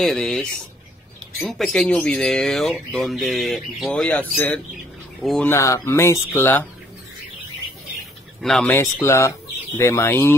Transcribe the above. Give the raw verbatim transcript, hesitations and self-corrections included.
Ustedes un pequeño video donde voy a hacer una mezcla, una mezcla de maíz.